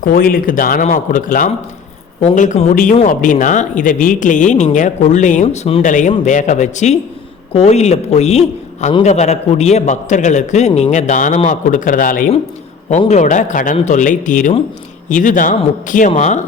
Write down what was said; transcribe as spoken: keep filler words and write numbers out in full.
கோயிலுக்கு தானமாக கொடுக்கலாம். உங்களுக்கு முடியும் அப்படின்னா இதை வீட்டிலையே நீங்கள் கொள்ளையும் சுண்டலையும் வேக வச்சு கோயிலில் போய் அங்கே வரக்கூடிய பக்தர்களுக்கு நீங்கள் தானமாக கொடுக்கறதாலையும் உங்களோட கடன் தொல்லை தீரும். இதுதான் முக்கியமாக.